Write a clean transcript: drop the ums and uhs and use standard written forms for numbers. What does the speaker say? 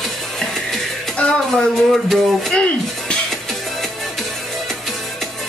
Oh my lord, bro.